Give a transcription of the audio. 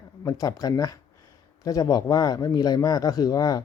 มันสับกันนะ ก็จะบอกว่าไม่มีอะไรมากก็คือว่า